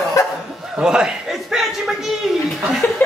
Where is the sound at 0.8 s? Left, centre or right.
Centre.